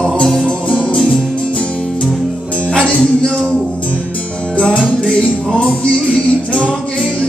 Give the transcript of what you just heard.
I didn't know God made honky tonk.